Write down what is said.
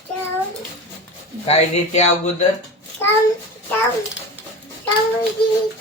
काय देते अगोदर?